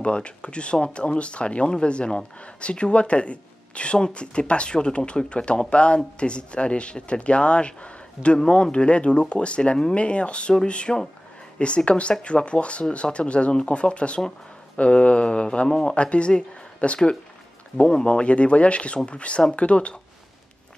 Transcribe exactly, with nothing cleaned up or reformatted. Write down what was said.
Cambodge, que tu sois en, en Australie, en Nouvelle-Zélande, si tu vois que tu sens que t'es pas sûr de ton truc, toi t'es en panne, t'hésites à aller chez tel garage, demande de l'aide aux locaux, c'est la meilleure solution. Et c'est comme ça que tu vas pouvoir sortir de ta zone de confort de façon euh, vraiment apaisée. Parce que, bon, bon, il y a des voyages qui sont plus simples que d'autres.